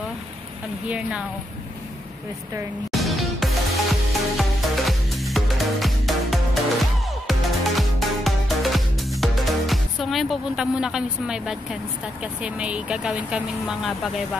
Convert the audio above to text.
I'm here now. Western. So ngayon pupunta muna kami sa may Bad Cannstatt kasi may gagawin kaming mga bagay-bagay.